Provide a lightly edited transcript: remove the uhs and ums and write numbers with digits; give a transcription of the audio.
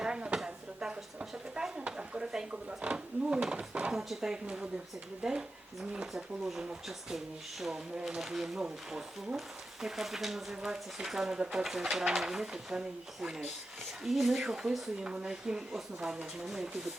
Територіального центру. Також це ваше питання. Так, коротенько, будь ласка. Ну, значить, так як ми вводимо цих людей, змінюється положення в частині, що ми надаємо нову послугу, яка буде називатися соціальна адаптація ветеранів війни та членів їх сімей. І ми прописуємо, на яким основаннях ми, ну, які